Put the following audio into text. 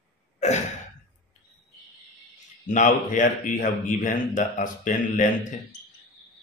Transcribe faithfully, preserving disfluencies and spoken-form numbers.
Now here we have given the span length.